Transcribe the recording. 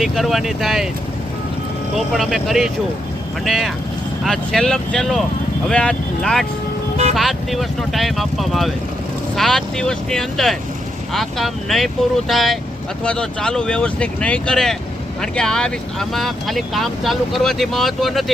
કરવાની થાય તો પણ અમે કરીશું. અને આ છેલ્લમ છેલ્લો હવે આ લાસ્ટ 7 દિવસનો ટાઈમ આપવામાં આવે. 7 દિવસની અંદર આ કામ નહીં પૂરું થાય અથવા તો ચાલુ વ્યવસ્થિત નહીં કરે, કારણ કે આમાં ખાલી કામ ચાલુ કરવાથી મહત્વ નથી.